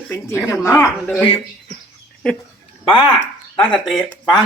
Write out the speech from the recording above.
เป็นจริงกันมาเลย ป้าตั้งสติฟัง